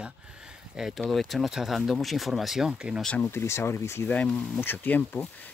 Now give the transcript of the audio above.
Todo esto nos está dando mucha información, que no se han utilizado herbicidas en mucho tiempo.